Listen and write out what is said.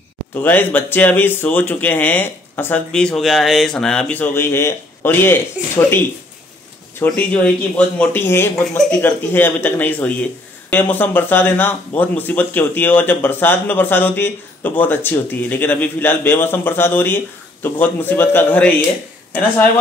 तो गाइस बच्चे अभी सो चुके हैं, असद भी सो गया है, सनाया भी सो गई है, और ये छोटी छोटी जो है कि बहुत मोटी है, बहुत मस्ती करती है, अभी तक नहीं सोई है। बेमौसम बरसात है ना, बहुत मुसीबत की होती है, और जब बरसात में बरसात होती है तो बहुत अच्छी होती है, लेकिन अभी फिलहाल बेमौसम बरसात हो रही है तो बहुत मुसीबत का घर है ये, है ना साहिबा।